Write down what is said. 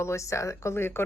Волосся, коли.